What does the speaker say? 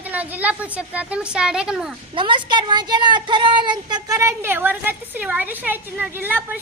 नाव जिल्हा परिषद प्राथमिक शाळा ढेकणमोहा. नमस्कार, माझे नाव अथर्व अनंत करंडे, वर्ग तिसरी. माझ्या शाळेचे नाव जिल्हा परिषद.